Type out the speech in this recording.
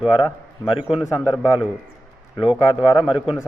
ద్వారా, మరికొన్ని సందర్భాలు లూకా ద్వారా, మరికొన్ని.